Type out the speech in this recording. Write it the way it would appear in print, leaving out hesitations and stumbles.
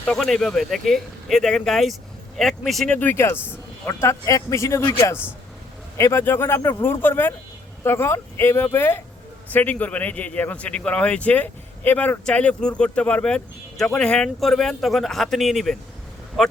তখন এইভাবে দেখি, এই দেখেন গাইস, এক মেশিনে দুই কাজ, অর্থাৎ এক মেশিনে দুই কাজ। এবার যখন আপনি ফ্লোর করবেন তখন এইভাবে সেটিং করবেন। এই যে এখন সেটিং করা হয়েছে। এবার চাইলে ফ্লোর করতে পারবেন। যখন হ্যান্ড করবেন তখন হাতে নিয়ে নেবেন।